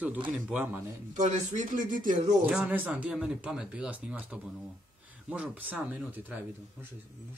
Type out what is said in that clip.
U duginim bojama, ne? Pa ne svitli, di ti je roza. Ja ne znam gdje je meni pamet bila snimat s tobom ovo. Može 7 minuti traje video. Može.